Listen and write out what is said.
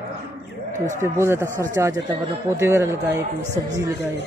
तो उस पर बहुत ज़्यादा ख़र्चा आ जाता है, वरना पौधे वगैरह लगाए, कोई सब्ज़ी लगाए।